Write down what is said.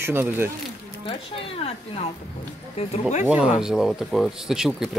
Еще надо взять. Точно я пенал такой? Ты другой взяла? Вон Она взяла вот такой вот, с точилкой прям.